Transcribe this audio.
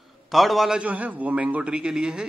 Third वाला जो है वो मैंगो ट्री के लिए है।